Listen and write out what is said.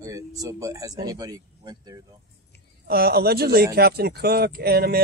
Okay, so but has anybody went there though? Allegedly, Captain Cook and a man.